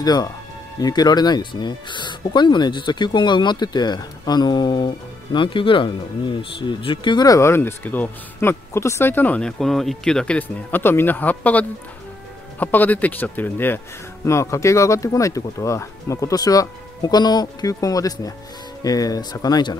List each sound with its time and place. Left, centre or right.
0.0 s speech: centre